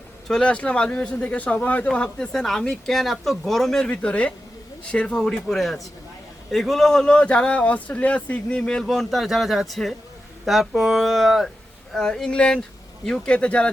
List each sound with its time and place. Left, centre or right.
0.3 s speech: centre
3.8 s speech: centre